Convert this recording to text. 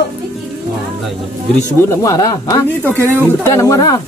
Ah, nah, ini. Jadi subuh nak muara, ha? Ini toke ni. Betul nak muara.